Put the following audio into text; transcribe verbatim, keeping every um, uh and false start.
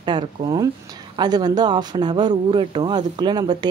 இருக்கும். அது வந்து of an hour ஊறட்டும். அதுக்குள்ளே நம்ம.